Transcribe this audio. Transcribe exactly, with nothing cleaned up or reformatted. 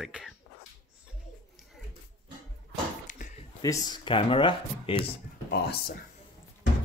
This camera is awesome.